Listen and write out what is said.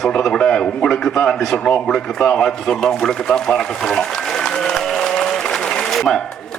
சொல்றதை விட உங்களுக்கு தான் நன்றி சொல்லணும், உங்களுக்கு தான் வாழ்த்து சொல்லணும், உங்களுக்கு தான் பாராட்டு சொல்லணும்.